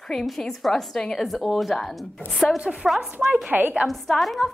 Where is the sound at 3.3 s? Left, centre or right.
Right.